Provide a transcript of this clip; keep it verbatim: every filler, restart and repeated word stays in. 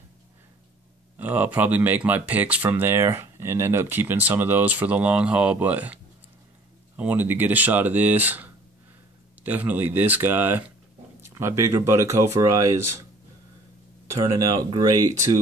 I'll probably make my picks from there and end up keeping some of those for the long haul, but I wanted to get a shot of this. Definitely this guy. My bigger Buttikoferi is turning out great too.